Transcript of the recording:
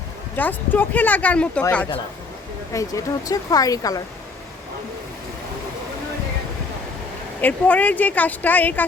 Just চোখে লাগার মতো কাজ। এই যে এটা হচ্ছে খয়েরি কালার। এরপরের যে কাজটা, এই কাজ।